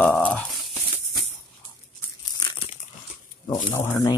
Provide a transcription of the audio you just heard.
Don't know her name.